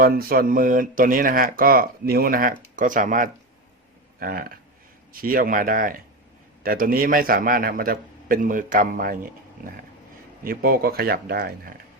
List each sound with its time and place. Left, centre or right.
0.0 s speech: right